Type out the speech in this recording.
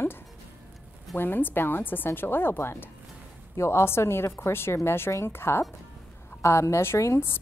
Women's Balance Essential Oil Blend. You'll also need, of course, your measuring cup, measuring